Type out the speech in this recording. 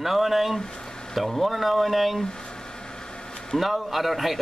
Know her name. Don't want to know her name. No, I don't hate the